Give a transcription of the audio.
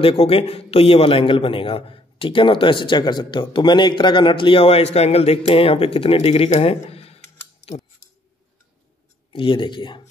देखोगे तो ये वाला एंगल बनेगा, ठीक है ना। तो ऐसे चेक कर सकते हो। तो मैंने एक तरह का नट लिया हुआ है, इसका एंगल देखते हैं यहाँ पे कितने डिग्री का है। तो ये देखिए।